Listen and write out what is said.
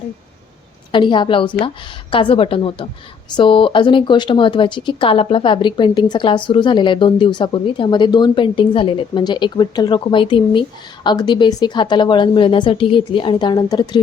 आणि ह्या ब्लाऊजला काजं बटन होतं. सो अजून एक गोष्ट महत्त्वाची की काल आपला फॅब्रिक पेंटिंगचा क्लास सुरू झालेला आहे 2 दिवसापूर्वी. त्यामध्ये दोन पेंटिंग झालेले आहेत. म्हणजे एक विठ्ठल रखुमाई थीम मी अगदी बेसिक हाताला वळण मिळण्यासाठी घेतली आणि त्यानंतर थ्री.